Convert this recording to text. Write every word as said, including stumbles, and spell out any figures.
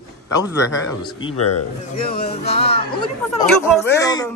That was a hat. That was a ski mask. It was uh, oh, you posted on You posted on.